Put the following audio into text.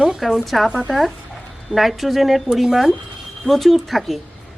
কারণ চা পাতা নাইট্রোজেনের পরিমাণ প্রচুর থাকে।